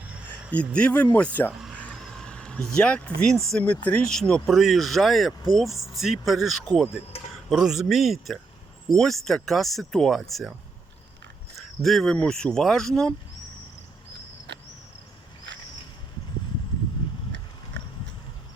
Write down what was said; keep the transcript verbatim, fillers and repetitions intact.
І дивимося, як він симетрично проїжджає повз ці перешкоди. Розумієте? Ось така ситуація. Дивимось уважно.